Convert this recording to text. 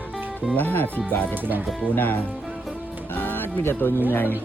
ถุงละ 50 บาทครับพี่น้อง กะปูนา มีแต่ตัวใหญ่ๆ